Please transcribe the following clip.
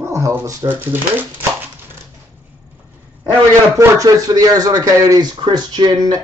Well, hell of a start to the break. And we got a portraits for the Arizona Coyotes, Christian